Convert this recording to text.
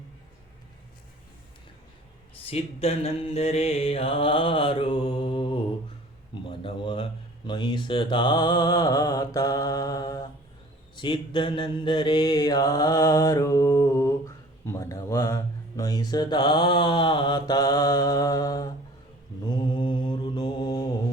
ಸಿದ್ಧನೆಂದರೆ ಯಾರೋ ಮನವ ನೋಯಿಸದಾತ. ಸಿದ್ಧನೆಂದರೆ ಯಾರೋ ಮನವ ನೋಯಿಸದಾತ. ನೂರು.